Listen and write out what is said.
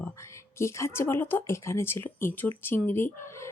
কী খাচ্ছে বলো তো? এখানে ছিল এঁচোড় চিংড়ি।